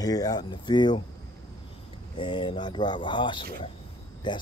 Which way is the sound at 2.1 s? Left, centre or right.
Centre.